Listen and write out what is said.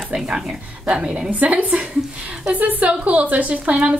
Thing down here. That made any sense. This is so cool. So it's just plain on the